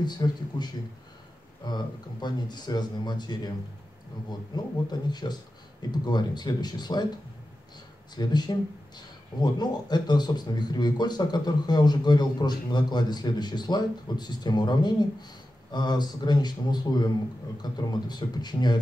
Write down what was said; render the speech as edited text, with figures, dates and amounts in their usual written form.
В сверхтекущей компоненте связанной материи. Вот. Ну вот о них сейчас и поговорим. Следующий слайд. Следующий. Вот. Ну, это, собственно, вихревые кольца, о которых я уже говорил в прошлом докладе. Следующий слайд. Вот система уравнений с ограниченным условием, которым это все подчиняется.